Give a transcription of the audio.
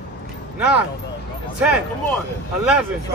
9, 10, Come on. 11.